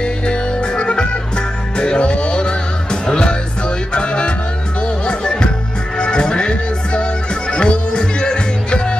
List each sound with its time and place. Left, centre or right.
0.0 s music: left